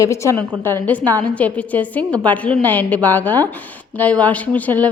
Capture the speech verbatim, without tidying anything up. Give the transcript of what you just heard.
చేపించాను అనుకుంటానండి. స్నానం చేపించేసి ఇంకా బట్టలు ఉన్నాయండి బాగా, ఇంకా అవి వాషింగ్ మిషన్లో.